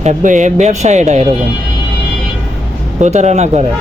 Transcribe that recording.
ব্যবসা এটা এরকম প্রতারণা করে।